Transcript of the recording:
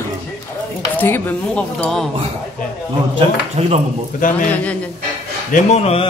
되게 맵는가 보다. 자기도 한번 먹어. 그 다음에 아니. 레몬을.